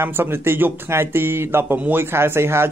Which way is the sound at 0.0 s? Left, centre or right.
Right.